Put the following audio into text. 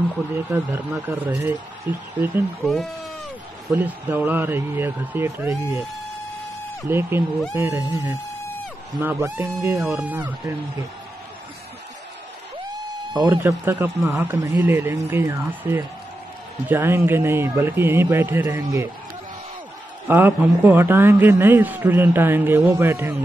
को लेकर धरना कर रहे स्टूडेंट को पुलिस दौड़ा रही है, घसीट रही है, लेकिन वो कह रहे हैं ना बटेंगे और ना हटेंगे, और जब तक अपना हक नहीं ले लेंगे यहाँ से जाएंगे नहीं, बल्कि यहीं बैठे रहेंगे। आप हमको हटाएंगे, नए स्टूडेंट आएंगे, वो बैठेंगे।